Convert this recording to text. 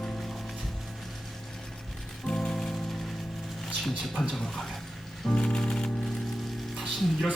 지금 재판장으로 가면 다시는 일어서.